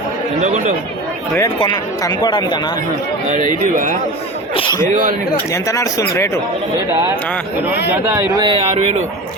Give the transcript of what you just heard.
ఎందుకుంటావు? Rate కనుక్కోవడానికన్నా. ఇదివా? ఏది కావాలి నీకు? ఎంత నడుస్తుంది రేటు? రేటా? ఆ. జత 26,000.